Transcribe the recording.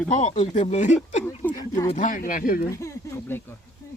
พ่ออึ่งเต็มเลย อยู่บนท่ากลางเที่ยวอยู่ กบเล็กว่ะ